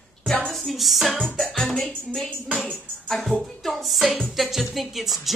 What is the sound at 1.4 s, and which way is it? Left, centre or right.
Music, centre.